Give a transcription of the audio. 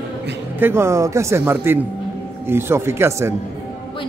¿Qué haces, Martín y Sofi? ¿Qué hacen? Bueno,